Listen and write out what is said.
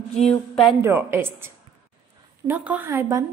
You pedal it. Nó có hai bánh.